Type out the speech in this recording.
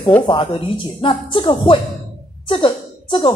佛法的理解。那这个会，这个。